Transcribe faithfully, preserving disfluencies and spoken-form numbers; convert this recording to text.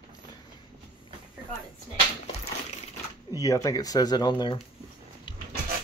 I forgot its name. Yeah, I think it says it on there.